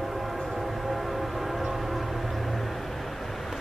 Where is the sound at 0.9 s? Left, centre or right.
Centre.